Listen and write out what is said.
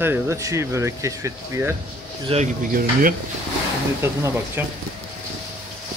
Antalya'da çiğ börek keşfettik bir yer. Güzel gibi görünüyor. Şimdi tadına bakacağım.